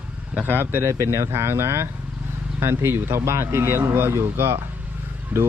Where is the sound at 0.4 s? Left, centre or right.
Right.